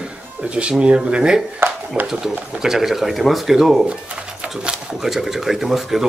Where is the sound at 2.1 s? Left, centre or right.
Centre.